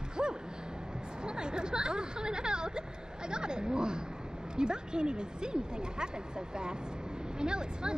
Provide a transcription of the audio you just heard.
Chloe. It's fine. I'm not coming out. I got it. Whoa. You about can't even see anything. It happened so fast. I know, it's fun.